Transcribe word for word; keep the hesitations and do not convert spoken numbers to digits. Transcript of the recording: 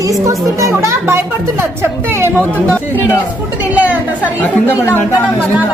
తీసుకొస్తుంటే కూడా భయపడుతున్నారు, చెప్తే ఏమవుతుందో. Three days food తినలేదంట sir. ఈ ఫుడ్ ఇలా ఉండడం వల్ల.